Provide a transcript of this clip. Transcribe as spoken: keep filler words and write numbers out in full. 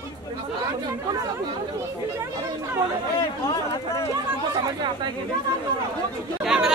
तुमको समझ में आता है कि नहीं?